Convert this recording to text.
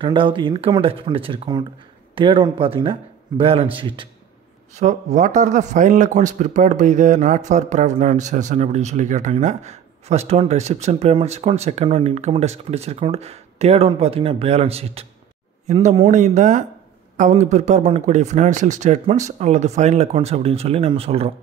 ரெண்டாவது income and expenditure account, third one பார்த்தீங்கன்னா balance sheet. So what are the final accounts prepared by the not for profit organisation அப்படின்னு சொல்லி கேட்டாங்கன்னா, first one receipts and payments account, second one income and expenditure account, third one பார்த்தீங்கன்னா balance sheet. இந்த மூணையும் தான் அவங்க prepare பண்ணக்கூடிய financial statements அல்லது ஃபைனல் அக்கௌண்ட்ஸ் அப்படின்னு சொல்லி நம்ம சொல்கிறோம்.